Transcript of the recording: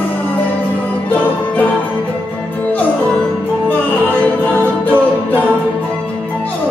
Totta. Maailma on totta.